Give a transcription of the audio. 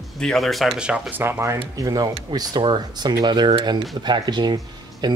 The other side of the shop that's not mine, even though we store some leather and the packaging in